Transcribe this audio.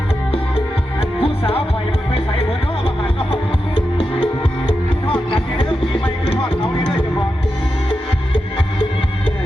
อันผู้สาวข่อยมันไปใส่เบอร์นอกมาหันนอก ทอดกันเนี่ยเด้อปีใหม่คือทอดเขาเนี่ยเด้อเจ้าของ